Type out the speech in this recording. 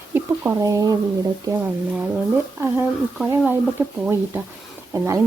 ഇപ്പോൾ കുറേ വീടൊക്കെ വന്നു, അതുകൊണ്ട് കുറേ വൈബൊക്കെ പോയി കേട്ടോ. എന്നാലും.